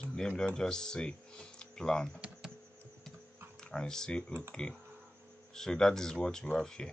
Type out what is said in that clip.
Name, let's just say plan, and say okay. So that is what we have here.